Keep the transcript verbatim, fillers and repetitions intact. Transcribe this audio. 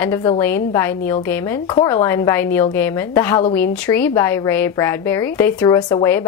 End of the Lane by Neil Gaiman, Coraline by Neil Gaiman, The Halloween Tree by Ray Bradbury, They Threw Us Away